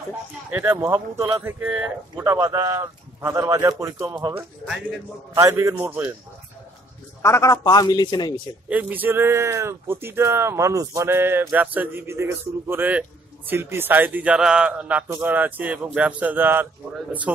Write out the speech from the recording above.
এটা মহাপ্রভুতলা থেকে গোটা বাজার, ভাতার বাজার পরিক্রমা হবে ফায়ার ব্রিগেড মোড় পর্যন্ত। কারা কারা পা মিলেছেন এই মিছিলে? এই মিছিলে প্রতিটা মানুষ, মানে ব্যবসাজীবী থেকে শুরু করে শিল্পী, সাহিত্যিক, যারা নাট্যকার আছে এবং ব্যবসাদার।